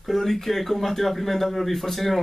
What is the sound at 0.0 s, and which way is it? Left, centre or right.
Speech, centre.